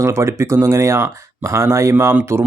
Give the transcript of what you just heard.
പഠിപ്പിക്കുന്നു എങ്ങനെയാ? മഹാനായ ഇമാം.